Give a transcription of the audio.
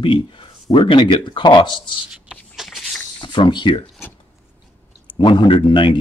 B. We're going to get the costs from here. 190.